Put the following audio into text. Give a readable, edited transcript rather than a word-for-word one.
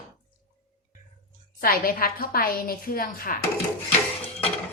ใส่ใบพัดเข้าไปในเครื่องค่ะ